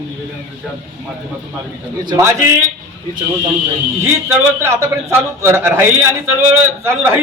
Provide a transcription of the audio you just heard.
निवेदनाच्या माध्यमातून मागणी करणार. माझी ही चळवळ चालूच राहील. ही चळवळ तर आतापर्यंत चालू राहिली आणि चळवळ चालू राहील.